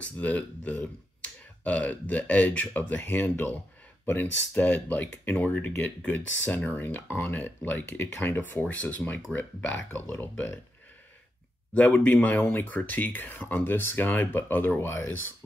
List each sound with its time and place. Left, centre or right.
0.2 s speech: centre
6.8 s speech: left
11.7 s speech: centre